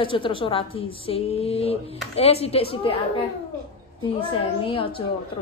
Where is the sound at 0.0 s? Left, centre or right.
Centre.